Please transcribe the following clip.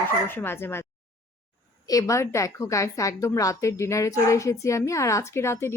বসে বসে মাঝে মাঝে। এবার দেখো গাইস, একদম রাতের ডিনারে চলে এসেছি আমি। আর আজকে রাতে।